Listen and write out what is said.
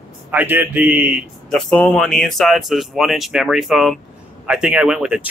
I did the foam on the inside, so there's 1-inch memory foam. I think I went with a